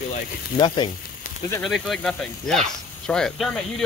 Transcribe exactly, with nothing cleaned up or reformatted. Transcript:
Like nothing. Does it really feel like nothing? Yes. Try it. Dermot, you do.